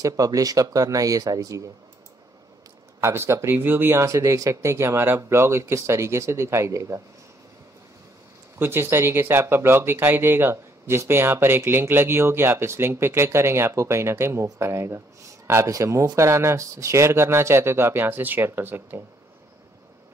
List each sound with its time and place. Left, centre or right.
0.0 s speech: right
3.0 s speech: right
4.0 s speech: right
8.5 s speech: right